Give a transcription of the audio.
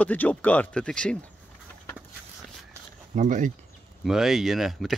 Wat 'n jobkaart het ek sien. Number 8. My jene, met 'n